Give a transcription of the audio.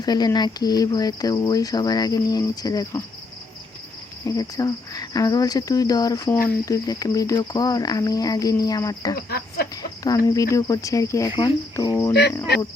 ফেলে নাকি এই ভয়েতে ওই সবার আগে নিয়ে নিচ্ছে। দেখো, দেখেছো, আমাকে বলছে তুই ধর ফোন, তুই ভিডিও কর, আমি আগে নিয়ে আমারটা। তো আমি ভিডিও করছি আর কি এখন। তো।